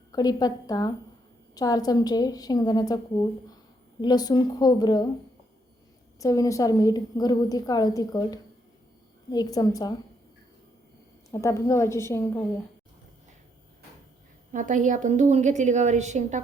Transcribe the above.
कढीपत्ता, 4 चमचे शेंगदाण्याचा कूट, लसूण खोबरं, चवीनुसार मीठ, घरगुती काळं तिखट 1 चमचा. आता आपण गवारीची शेंग पाहूया. आता ही आपण धुवून घेतलेली गवारीची शेंग टाकू.